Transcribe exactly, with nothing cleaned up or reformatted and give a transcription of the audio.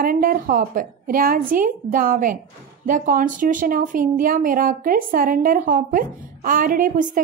Surrender Hope Rajeev Dhawan. The Constitution of India Miracle Surrender Hope ആരുടെ പുസ്തകം?